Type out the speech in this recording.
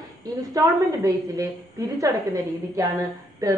Instalment ബേസിൽ തിരിച്ചടയ്ക്കുന്ന രീതിക്കാണ്.